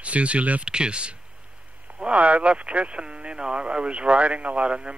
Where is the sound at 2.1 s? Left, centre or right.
Right.